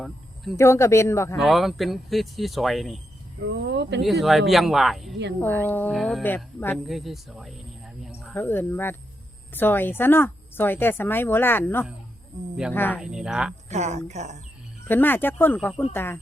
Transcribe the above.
โจงกระเบนบ่ค่ะ บอกว่ามันเป็นคือที่สอยนี่ โอ้เป็น ที่สอยเบียงหวาย เบียง โอ้ หวาย แบบ เป็นคือที่สอยนี่นะเบียงหวาย เขาเอิ่นว่าซอยซะเนาะซอยแต่สมัยโบราณเนาะ เบียงหวายนี่ละ ค่ะค่ะ เพิ่นมาจากคนก็คุณตา